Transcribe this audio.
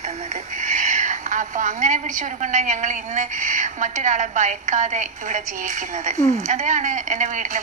തന്നത്. അപ്പൊ അങ്ങനെ പിടിച്ചൊരുക്കൊണ്ടാണ് ഞങ്ങൾ ഇന്ന് മറ്റൊരാളെ ഭയക്കാതെ ഇവിടെ ജീവിക്കുന്നത്. അതാണ് എന്റെ വീടിന്റെ.